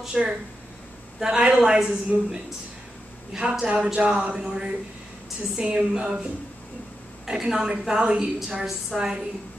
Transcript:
Culture that idolizes movement. You have to have a job in order to seem of economic value to our society.